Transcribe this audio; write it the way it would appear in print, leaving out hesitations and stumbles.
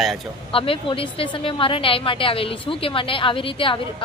આવ્યા છો? અમે પોલીસ સ્ટેશનમાં મારા ન્યાય માટે આવેલી છું કે મને આવી રીતે આવી.